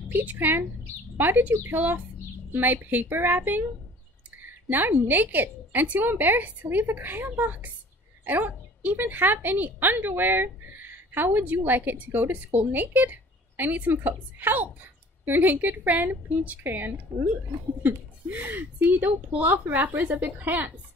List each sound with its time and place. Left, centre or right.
0.1 s a woman's voice: right